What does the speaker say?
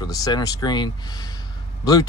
For the center screen. Bluetooth.